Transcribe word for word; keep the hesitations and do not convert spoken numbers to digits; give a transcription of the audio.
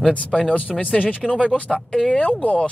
né, desse painel de instrumentos. Tem gente que não vai gostar. Eu gosto.